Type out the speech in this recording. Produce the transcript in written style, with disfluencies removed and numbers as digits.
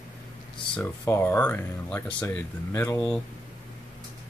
So far, and like I say, the middle.